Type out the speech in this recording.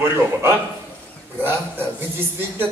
Рева, а? Правда? Вы действительно